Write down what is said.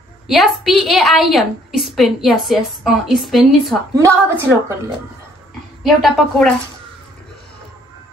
SPAIN Spain, S S Spain नि छ। नभएपछि लोकल। एउटा पकौडा।